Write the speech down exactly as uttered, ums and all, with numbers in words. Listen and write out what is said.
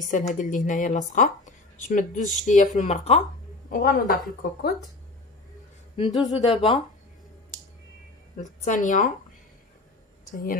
هذه اللي هنايا لاصقه باش ما تدوزش ليا في المرقه، وغنوضع في الكوكوط. ندوزو دابا للثانيه حتى هي.